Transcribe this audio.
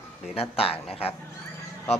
หรือหน้าต่างนะครับ ก็